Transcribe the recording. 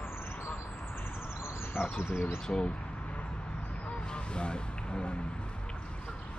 Out of here at all. Right.